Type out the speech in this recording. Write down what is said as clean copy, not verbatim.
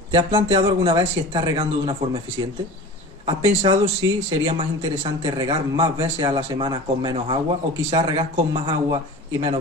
¿Te has planteado alguna vez si estás regando de una forma eficiente? ¿Has pensado si sería más interesante regar más veces a la semana con menos agua o quizás regar con más agua y menos